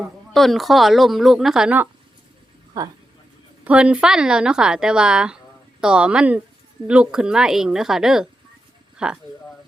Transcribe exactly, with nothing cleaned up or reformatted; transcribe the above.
ต้นข้อล่มลุกนะคะเนาะ ค่ะ เพิ่นฟันแล้วเนาะค่ะ แต่ว่าต่อมันลุกขึ้นมาเองเด้อค่ะ เด้อ ค่ะ